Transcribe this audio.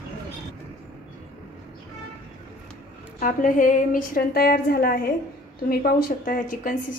आपलं हे मिश्रण तयार झालं आहे. तुम्ही पाहू शकता ह्याची.